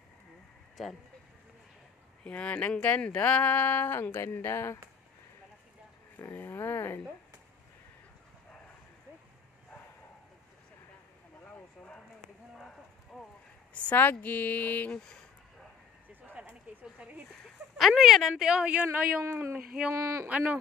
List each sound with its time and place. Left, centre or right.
0.8 s speech: centre
2.2 s speech: centre; by 4.7 s left
6.1 s speech: left
11.4 s a sound: centre
12.5 s clip-clop: centre
13.7 s speech: left
16.2 s a sound: right
17.0 s a sound: centre
17.7 s speech: centre
18.4 s speech: centre
19.2 s speech: right
20.2 s speech: centre